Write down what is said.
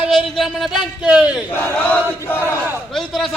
ಕಾವೇರಿ ಗ್ರಾಮೀಣ ಬ್ಯಾಂಕ್ ರೈತರ.